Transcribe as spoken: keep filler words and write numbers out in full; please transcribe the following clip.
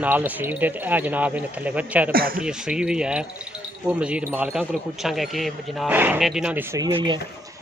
نال نصیب دے۔ تے ایہہ جناب ایہدے تھلے بچہ تے باقی ایہہ سوئی وی ہے۔ اوہ مزید مالکاں کول پچھاں گے کہ جناب کنے دناں دی سوئی ہوئی ہے۔